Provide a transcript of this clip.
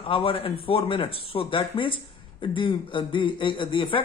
Hour and 4 minutes. So that means the effect.